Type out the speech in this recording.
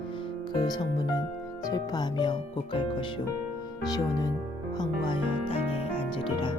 그 성문은 슬퍼하며 곡할 것이요 시온은 황무하여 땅에 앉으리라.